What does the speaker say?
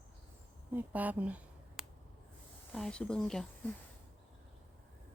นี่ปลาพุ่นนะ ปลาสุเบิงจ้ะ